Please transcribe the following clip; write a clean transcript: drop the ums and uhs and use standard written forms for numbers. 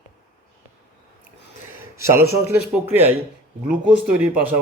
সালোকসংশ্লেষ প্রক্রিয়ায় গ্লুকোজ তৈরির পাশাপাশি।